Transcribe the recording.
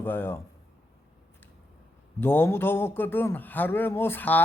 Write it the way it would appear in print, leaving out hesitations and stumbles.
봐요. 너무 더웠거든. 하루에 뭐